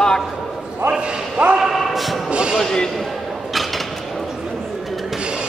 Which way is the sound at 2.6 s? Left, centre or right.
Centre.